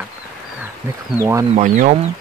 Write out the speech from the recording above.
នេះខ្មាន់របស់ខ្ញុំ។